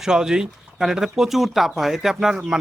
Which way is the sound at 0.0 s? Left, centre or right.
Centre.